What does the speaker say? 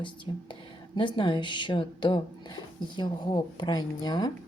Не знаю, що до його прання.